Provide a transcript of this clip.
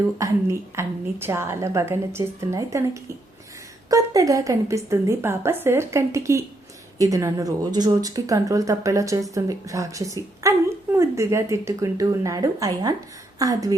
అన్నీ అన్నీ చాలా బాగా నచ్చేస్తున్నాయి తనకి. కొత్తగా కనిపిస్తుంది పాప సార్ కంటికి. ఇది నన్ను రోజు రోజుకి కంట్రోల్ తప్పేలా చేస్తుంది రాక్షసి అని ముద్దుగా తిట్టుకుంటూ ఉన్నాడు అయాన్ ఆద్వి.